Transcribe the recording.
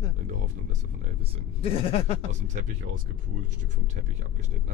In der Hoffnung, dass wir von Elvis sind. Aus dem Teppich rausgepult, Stück vom Teppich abgeschnitten.